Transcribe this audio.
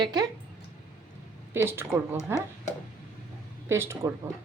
এটাকে পেস্ট করব। হ্যাঁ, পেস্ট করব।